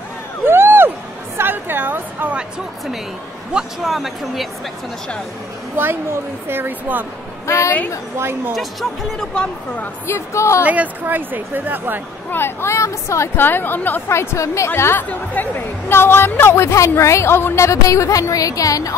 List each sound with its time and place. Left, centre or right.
0.5 s a sound: right
3.5 s speech: centre
6.4 s speech: right
7.4 s speech: left
8.2 s speech: right
9.3 s speech: centre
10.0 s speech: left
10.6 s a woman's voice: right
12.3 s a woman's voice: left
13.4 s a woman's voice: left
14.0 s a woman's voice: left